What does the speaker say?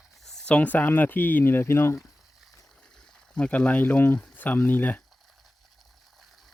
2-3 นาทีนี่แหละพี่น้อง มันก็ไหลลงส่ำนี่แหละ